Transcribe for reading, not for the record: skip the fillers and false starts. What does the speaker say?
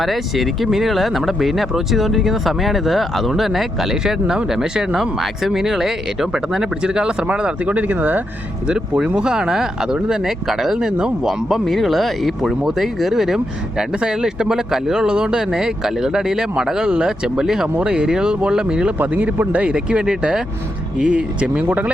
ശരിക്കും മീനുകൾ നമ്മുടെ ബെയിനെ അപ്രോച്ച് ചെയ്തുകൊണ്ടിരിക്കുന്ന സമയമാണിത്. അതുകൊണ്ട് തന്നെ കലേഷ് ചേട്ടനും രമേശ് ചേട്ടനും മാക്സിമം മീനുകളെ ഏറ്റവും പെട്ടെന്ന് തന്നെ പിടിച്ചെടുക്കാനുള്ള ശ്രമമാണ് നടത്തിക്കൊണ്ടിരിക്കുന്നത്. ഇതൊരു പൊഴിമുഖമാണ്. അതുകൊണ്ട് തന്നെ കടലിൽ നിന്നും വമ്പൻ മീനുകൾ ഈ പൊഴിമുഖത്തേക്ക് കയറി വരും. രണ്ട് സൈഡിൽ ഇഷ്ടംപോലെ കല്ലുകളുള്ളതുകൊണ്ട് തന്നെ കല്ലുകളുടെ അടിയിലെ മടകളിൽ ചെമ്പല്ലി, ഹമൂർ ഏരിയകൾ പോലുള്ള മീനുകൾ പതുങ്ങിയിരിപ്പുണ്ട് ഇരയ്ക്ക് വേണ്ടിയിട്ട്. ഈ ചെമ്മീൻ കൂട്ടങ്ങളെ.